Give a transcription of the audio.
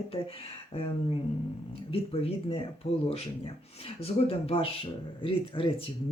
Відповідне положення. Згодом ваш рятівник.